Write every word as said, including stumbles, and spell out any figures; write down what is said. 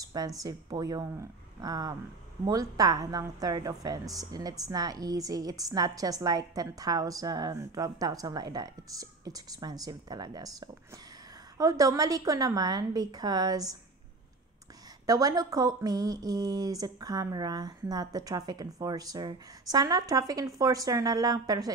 Expensive po yung um, multa ng third offense, and it's not easy. It's not just like ten thousand, twelve thousand like that. It's it's expensive talaga. So, although mali ko naman because the one who caught me is a camera, not the traffic enforcer. Sana traffic enforcer na lang, pero.